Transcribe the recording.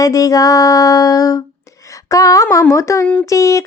కామము తుంచి.